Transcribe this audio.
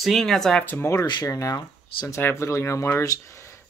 Seeing as I have to motor share now, since I have literally no motors,